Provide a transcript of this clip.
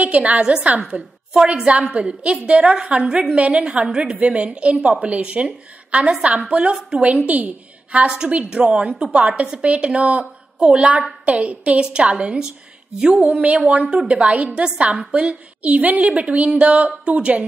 Taken as a sample. For example, if there are 100 men and 100 women in population and a sample of 20 has to be drawn to participate in a cola taste challenge, you may want to divide the sample evenly between the two genders.